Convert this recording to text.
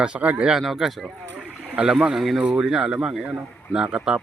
Sakag, ayan oh guys, oh. Alamang, ang hinuhuli niya, alamang, ayan oh. Nakatap.